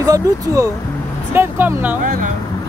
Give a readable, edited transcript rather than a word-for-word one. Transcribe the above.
You go do two o. Babe, come now.